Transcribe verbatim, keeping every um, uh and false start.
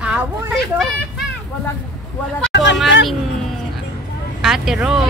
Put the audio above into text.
Amo eh, no? Walang, walang. Po ang aming Ate Rose.